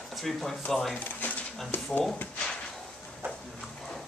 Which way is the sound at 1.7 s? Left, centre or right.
Left.